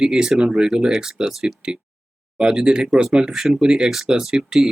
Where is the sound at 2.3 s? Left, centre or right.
Centre.